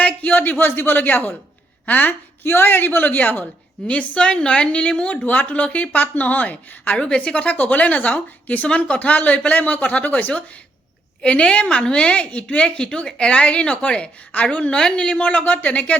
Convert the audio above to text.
কিয় ডিভ'ৰ্চ দিবলগীয়া হ'ল? হা, কিয় এৰিবলগীয়া হ'ল? নিশ্চয় নয়ন নীলিমো ধোৱা তুলসীৰ পাত নহয়। আৰু বেছি কথা ক'বলৈ নাযাওঁ, কিছুমান কথা লৈ পেলাই মই কথাটো কৈছোঁ। এনেই মানুহে ইটোৱে সিটোক এৰা এৰি নকৰে আৰু নয়ন নীলিমৰ লগত তেনেকৈ।